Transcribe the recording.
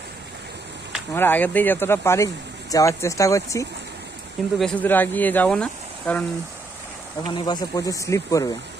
আমরা আগের দিকে যতটা পারি যাওয়ার চেষ্টা করছি, কিন্তু বেশি দূর এগিয়ে যাব না, কারণ এখন এই পাশে প্রচুর স্লিপ করবে।